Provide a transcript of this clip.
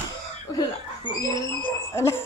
Wala po yun. Wala.